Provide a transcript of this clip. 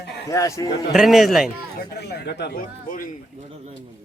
हे अशी Drainage line.